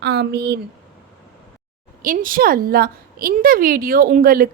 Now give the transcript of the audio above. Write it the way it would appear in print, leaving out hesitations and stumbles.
ஆமீன். இன்ஷா அல்லாஹ் இந்த வீடியோ உங்களுக்கு.